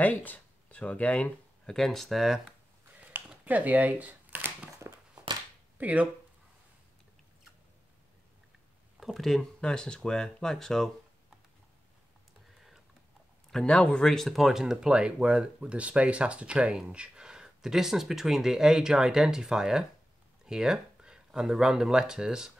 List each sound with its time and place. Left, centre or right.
0.0 s speech: left
1.7 s speech: centre
3.4 s speech: right
5.8 s speech: right
9.0 s speech: centre
13.5 s speech: centre